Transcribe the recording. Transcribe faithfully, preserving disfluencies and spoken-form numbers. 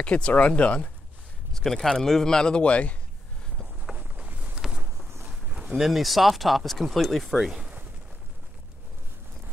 Brackets are undone. It's gonna kind of move them out of the way. And then the soft top is completely free.